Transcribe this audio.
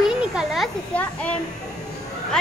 Oui, Nicolas, c'est ça.